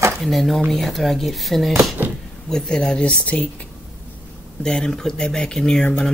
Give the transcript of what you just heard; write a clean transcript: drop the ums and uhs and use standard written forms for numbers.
And then normally after I get finished with it, I just take that and put that back in there. But I'm